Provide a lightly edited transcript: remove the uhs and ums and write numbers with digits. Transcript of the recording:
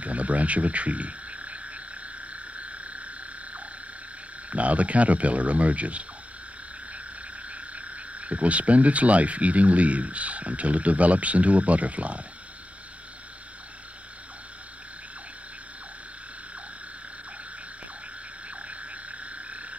On the branch of a tree. Now the caterpillar emerges. It will spend its life eating leaves until it develops into a butterfly.